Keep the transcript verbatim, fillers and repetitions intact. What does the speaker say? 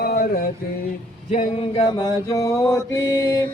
Bharati Jangama Jyothi.